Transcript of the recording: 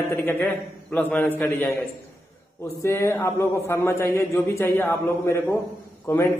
तरीके के plus minus का डिजाइन गाइस। उससे आप लोगों को फार्मा चाहिए, जो भी चाहिए आप लोग मेरे को कमेंट।